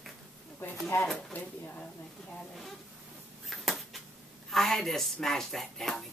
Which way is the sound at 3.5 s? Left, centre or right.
Centre.